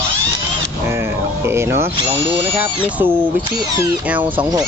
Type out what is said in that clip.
โอเคเนาะลองดูนะครับมิซูบิชิ TL 26